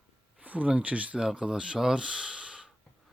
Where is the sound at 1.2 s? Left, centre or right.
Centre.